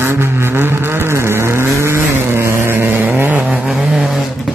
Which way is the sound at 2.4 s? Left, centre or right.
Right.